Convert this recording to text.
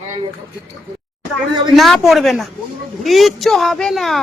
না পড়বে না, কিচ্ছু হবে না।